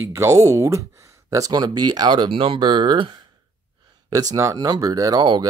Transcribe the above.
Gold. That's going to be out of number. It's not numbered at all, guys.